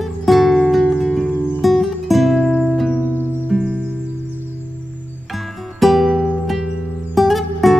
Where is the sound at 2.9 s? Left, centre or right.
Left.